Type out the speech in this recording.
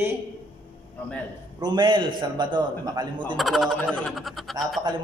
Romel. Romel Salvador. Makalimutin po ako eh. Napakalimutin.